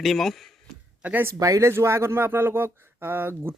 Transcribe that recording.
দিম আৰু। গাইজ, বাৰীলৈ যোৱাৰ আগত মই আপোনালোকক।